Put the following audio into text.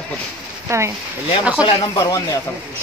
تمام. اللي هي مصانع number 1 يعتبر.